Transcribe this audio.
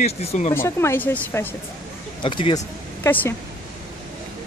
Ești destul normal. Păi și acum aici ce faceți? Activez. Ca și?